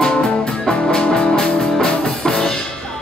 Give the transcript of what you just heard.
(no speech)